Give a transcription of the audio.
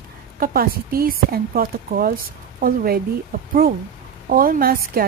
Capacities and protocols already approved. All mass